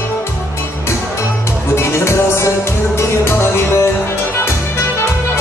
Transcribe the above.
Cu tine vreau să cheltuie banii mei.